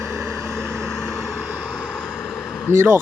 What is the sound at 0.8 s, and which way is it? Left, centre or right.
Vehicle, centre.